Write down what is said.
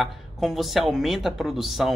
Como você aumenta a produção.